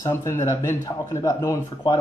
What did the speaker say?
Something that I've been talking about doing for quite a